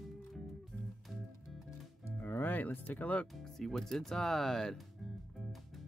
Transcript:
All right, let's take a look, see what's inside.